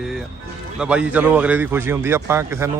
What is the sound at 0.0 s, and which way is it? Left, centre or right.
A man's voice, centre.